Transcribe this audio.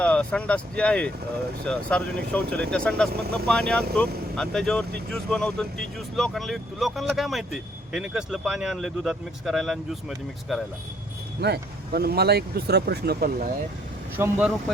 संडास जे आहे सार्वजनिक शौचालय, त्या संडासमधनं पाणी आणतो आणि त्याच्यावरती ज्यूस बनवतो आणि ती ज्यूस लोकांना विकतो. लोकांना काय माहिती ह्याने कसलं पाणी आणलंय दुधात मिक्स करायला आणि ज्यूसमध्ये मिक्स करायला. नाही, पण मला एक दुसरा प्रश्न पडलाय. 100 रुपये.